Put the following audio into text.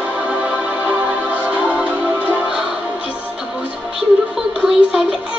This is the most beautiful place I've